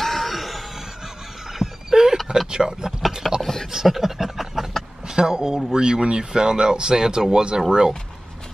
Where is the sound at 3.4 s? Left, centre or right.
Centre.